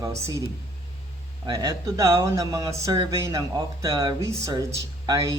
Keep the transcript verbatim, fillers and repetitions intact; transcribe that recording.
City. Ay, ito daw ng mga survey ng Octa Research ay.